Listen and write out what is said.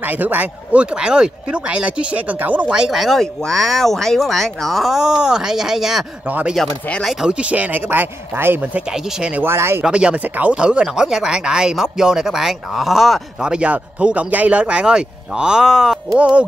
Này thử bạn. Ui các bạn ơi, cái nút này là chiếc xe cần cẩu nó quay các bạn ơi. Wow, hay quá bạn. Đó, hay nha, hay nha. Rồi bây giờ mình sẽ lấy thử chiếc xe này các bạn. Đây, mình sẽ chạy chiếc xe này qua đây. Rồi bây giờ mình sẽ cẩu thử coi nổi nha các bạn. Đây, móc vô nè các bạn. Đó. Rồi bây giờ thu cọng dây lên các bạn ơi. Đó. Ô,